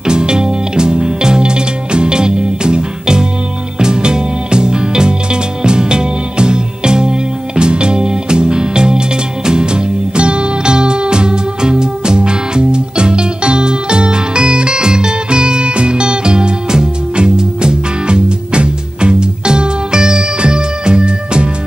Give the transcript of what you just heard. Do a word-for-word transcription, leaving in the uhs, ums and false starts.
(no speech)